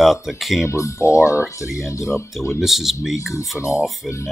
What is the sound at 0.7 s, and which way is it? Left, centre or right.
Speech, left.